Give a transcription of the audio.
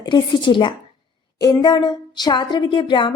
രസിച്ചില്ല. എന്താണ് ക്ഷാത്രവിദ്യ?